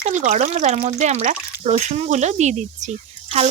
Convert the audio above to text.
তেল গরম, তার মধ্যে আমরা রসুনগুলো দিয়ে দিচ্ছি। হালকা।